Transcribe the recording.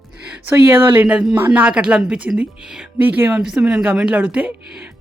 So ఏదో లేండి, అది నాకు అట్లా అనిపించింది. మీకేమనిపిస్తుంది మీరు నన్ను కమెంట్లో అడిగితే.